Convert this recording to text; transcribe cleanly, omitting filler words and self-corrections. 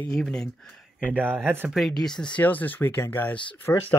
Evening, and had some pretty decent sales this weekend, guys. First